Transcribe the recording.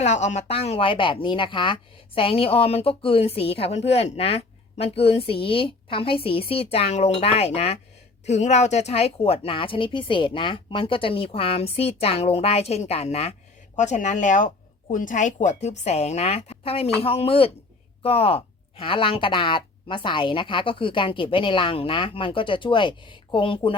เราเอามาตั้งไว้แบบนี้นะคะ แสงนีออนมันก็กลืนสีค่ะเพื่อนๆนะ มันกลืนสีทำให้สีซีดจางลงได้นะ ถึงเราจะใช้ขวดหนาชนิดพิเศษนะ มันก็จะมีความซีดจางลงได้เช่นกันนะ เพราะฉะนั้นแล้วคุณใช้ขวดทึบแสงนะ ถ้าไม่มีห้องมืด ก็หาลังกระดาษมาใส่นะคะ ก็คือการเก็บไว้ในลังนะ มันก็จะช่วยคงคุณ